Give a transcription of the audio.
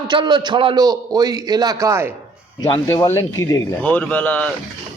চাঞ্চল্য ছড়ালো ওই এলাকায়। জানতে পারলেন, কি দেখলেন? ভোরবেলা।